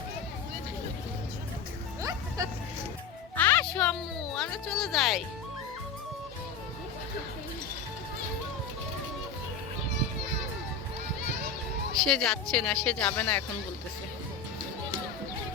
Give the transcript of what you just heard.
আসো আম্মু, আমরা চলে যাই। সে যাচ্ছে না, সে যাবে না এখন বলতেছে।